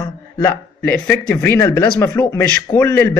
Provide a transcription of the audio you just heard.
لا، ال effective renal plasma flow مش كل.